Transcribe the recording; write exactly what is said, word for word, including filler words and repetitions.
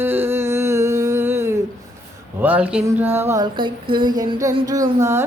வாழ்கின்ற வாழ்க்கைக்கு என்றென்றும்.